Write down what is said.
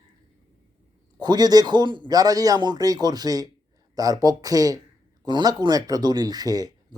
খুঁজে দেখুন, যারা যেই আমলটাই করছে তার পক্ষে কোনো না কোনো একটা দলিল সে।